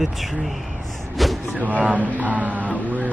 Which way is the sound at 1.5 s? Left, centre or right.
Right.